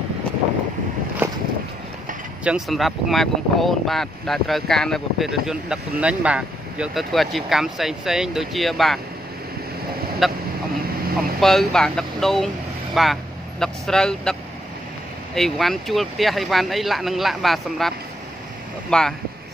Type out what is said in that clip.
ចឹងសម្រាប់ពុកម៉ែបងប្អូនបាទដែលត្រូវការនៅប្រភេទរថយន្តដឹកទំនិញបាទយកទៅធ្វើអាជីវកម្មផ្សេងផ្សេងដូចជាបាទដឹកអំពៅបាទដឹកដូងបាទដឹកស្រូវដឹកអីវ៉ាន់ជួលផ្ទះអីវ៉ាន់អីលាក់នឹងលាក់បាទសម្រាប់បាទ។